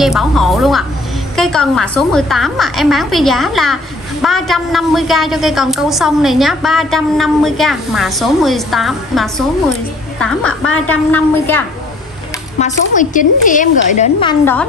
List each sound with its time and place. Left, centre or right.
0.0 s a woman's voice: centre
12.5 s a woman's voice: centre
14.4 s a woman's voice: centre